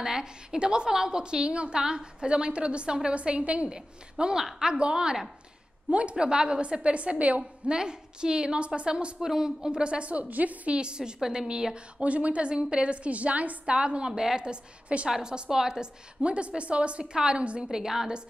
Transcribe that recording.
Né? Então vou falar um pouquinho, tá? Fazer uma introdução para você entender. Vamos lá. Agora, muito provável você percebeu, né, que nós passamos por um processo difícil de pandemia, onde muitas empresas que já estavam abertas fecharam suas portas, muitas pessoas ficaram desempregadas.